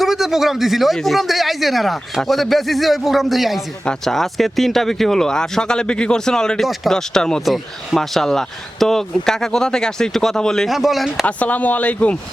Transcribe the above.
তুমি তো প্রোগ্রাম দিছিল, ওই প্রোগ্রাম দিয়ে আইছে এনারা, ওদের বেশিছি ওই প্রোগ্রাম দিয়ে আইছে। আচ্ছা, আজকে তিনটা বিক্রি হলো, আর সকালে বিক্রি করছেন অলরেডি 10টার মতো। মাশাআল্লাহ। তো কাকা কোথা থেকে আসছে একটু কথা বলি। হ্যাঁ বলেন। আসসালামু আলাইকুম।